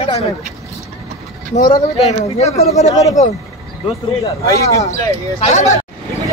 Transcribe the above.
Time है, Nora का भी टाइम है। रुको रुको रुको रुको। दोस्त रुक जा।